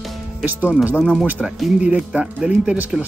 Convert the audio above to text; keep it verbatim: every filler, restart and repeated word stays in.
Esto nos da una muestra indirecta del interés que los